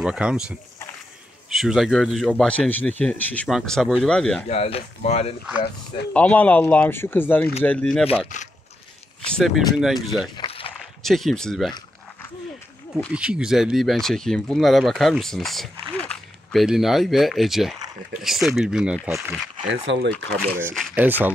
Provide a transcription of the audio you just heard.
Bakar mısın? Şurada gördüğünüz o bahçenin içindeki şişman kısa boylu var ya. Geldi. Mahallenin prensesi. Aman Allah'ım, şu kızların güzelliğine bak. İkisi de birbirinden güzel. Çekeyim sizi ben. Bu iki güzelliği ben çekeyim. Bunlara bakar mısınız? Belinay ve Ece. İkisi de birbirinden tatlı. El sallayın kameraya. El salla.